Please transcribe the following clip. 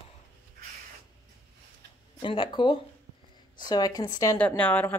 Isn't that cool? So I can stand up now. I don't have